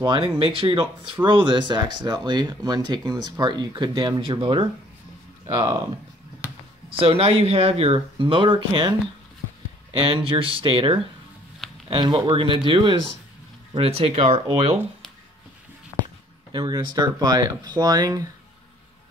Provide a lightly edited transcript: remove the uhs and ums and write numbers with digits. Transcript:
Winding. Make sure you don't throw this accidentally when taking this apart. You could damage your motor. So now you have your motor can and your stator. And what we're going to do is we're going to take our oil and we're going to start by applying.